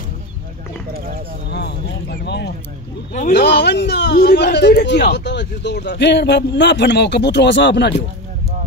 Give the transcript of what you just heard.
پھر نہ بھنواؤ، کبوتروں عذاب نہ ݙیو۔